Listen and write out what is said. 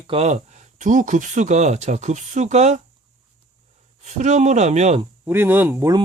그러니까 두 급수가, 자, 급수가 수렴을 하면 우리는 뭘